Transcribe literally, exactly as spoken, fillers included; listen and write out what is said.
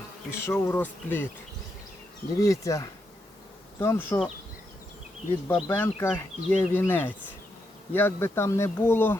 Пішов розплід. Дивіться, в тому, що від Бабенка є вінець. Як би там не було,